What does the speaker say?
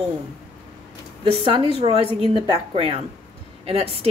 The sun is rising in the background, and it